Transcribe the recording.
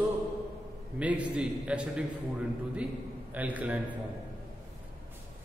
Makes the acidic food into the alkaline form.